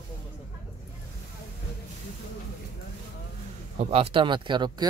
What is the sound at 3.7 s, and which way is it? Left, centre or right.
A man's voice, right.